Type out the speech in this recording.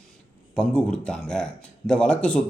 பங்கு கொடுத்தாங்க. இந்த வழக்கு சொத்து.